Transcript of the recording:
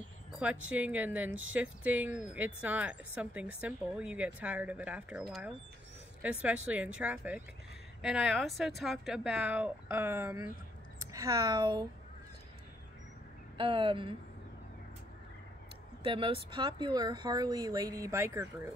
Clutching and then shifting, it's not something simple. You get tired of it after a while, especially in traffic. And I also talked about how the most popular Harley lady biker group.